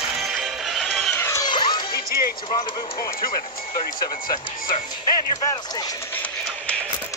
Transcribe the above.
ETA to rendezvous point. 2 minutes, 37 seconds, sir. Man your battle station.